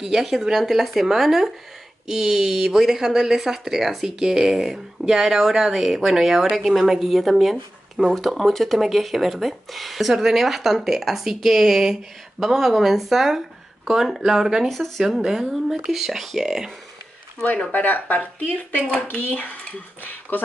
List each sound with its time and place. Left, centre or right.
0.0 s speech: centre
14.7 s speech: centre
15.1 s speech: centre
17.6 s speech: left